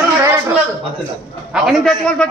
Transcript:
అక్కడి నుంచి తెచ్చుకోవాల్సి.